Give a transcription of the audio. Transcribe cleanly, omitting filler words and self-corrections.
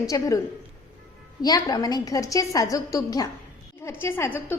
चमचे भरून याप्रमाणे घरचे साजूक तूप घ्या. घरचे साजूक तूप.